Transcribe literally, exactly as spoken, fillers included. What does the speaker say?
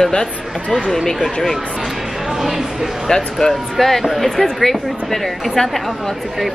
So that's, I told you they make good drinks. That's good. It's good. It's because grapefruit's bitter. It's not the alcohol, it's the grapefruit.